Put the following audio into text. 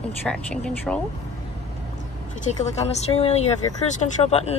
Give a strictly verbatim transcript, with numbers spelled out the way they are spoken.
and traction control. If we take a look on the steering wheel, you have your cruise control button.